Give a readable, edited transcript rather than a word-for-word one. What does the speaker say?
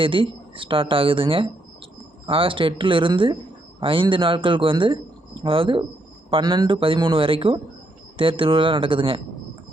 தேதி ஸ்டார்ட் ஆகுதுங்க. ஆகஸ்ட் 8லிருந்து 5 நாட்களுக்கு வந்து, அதாவது 12, 13 வரைக்கும் தேர் திருவிழா நடக்குதுங்க.